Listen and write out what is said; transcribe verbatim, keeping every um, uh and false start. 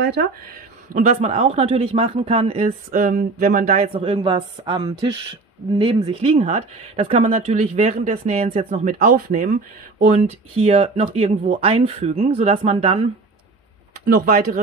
Weiter. Und was man auch natürlich machen kann, ist, ähm, wenn man da jetzt noch irgendwas am Tisch neben sich liegen hat, das kann man natürlich während des Nähens jetzt noch mit aufnehmen und hier noch irgendwo einfügen, sodass man dann noch weitere